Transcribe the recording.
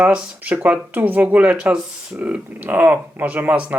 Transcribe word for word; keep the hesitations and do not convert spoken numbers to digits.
Czas, przykład tu w ogóle czas, no, może ma znaczenie.